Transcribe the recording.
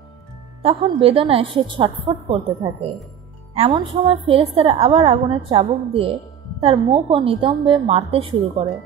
তখন বেদনায় সে ছটফট করতে থাকে। এমন সময় ফেরেশতারা আবার আগুনের চাবুক দিয়ে তার মুখ ও নিতম্বে মারতে শুরু করে।